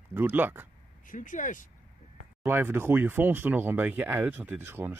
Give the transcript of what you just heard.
Good luck. Succes! Blijven de goede vondsten nog een beetje uit, want dit is gewoon een